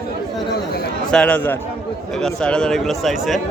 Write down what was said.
4000। কাকা 4000 এগুলো চাইছে।